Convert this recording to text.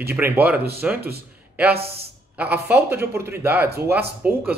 Pedir para ir embora do Santos é a falta de oportunidades, ou as poucas